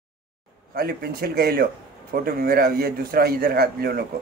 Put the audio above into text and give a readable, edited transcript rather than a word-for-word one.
खाली पेंसिल का ही लो फोटो में मेरा, ये दूसरा इधर हाथ लो नको।